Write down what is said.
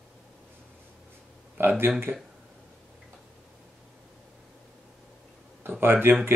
पाद्यम क्या? तो पाद्यम के